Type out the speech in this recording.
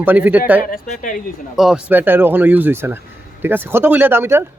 Company fitted tyre. Spare tyre use হইছে না। ও, spare tyre ওখানে ইউজ হয়েছে না, ঠিক আছে। কত কইলা দাম এটার?